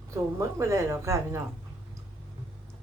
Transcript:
สู้หมึกบ่ได้หรอกค่ะพี่น้อง